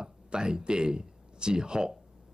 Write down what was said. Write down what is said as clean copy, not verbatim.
大地之福。